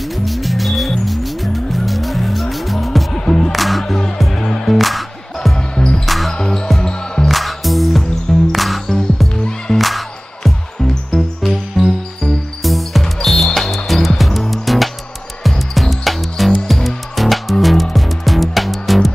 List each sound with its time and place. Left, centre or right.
0.0 s music: centre
3.1 s music: centre
3.5 s music: centre
3.8 s music: centre
5.6 s music: centre
6.0 s music: centre
6.3 s basketball bounce: centre
6.8 s music: centre
7.2 s music: centre